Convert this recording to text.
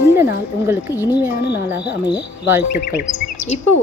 இந்த நாள் உங்களுக்கு இனிமையான நாளாக அமைய வாழ்த்துக்கள். இப்போ.